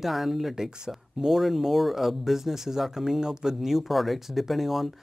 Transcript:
Analytics, more and more businesses are coming up with new products depending on